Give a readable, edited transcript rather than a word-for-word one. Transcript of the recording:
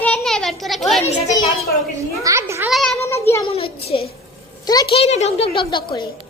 খেয়ে নে এবার, তোরা খেয়ে নে। আর ঢালা যাবে না দিয়া মনে হচ্ছে। তোরা খেয়ে নে ঢক ঢক ঢক ঢক করে।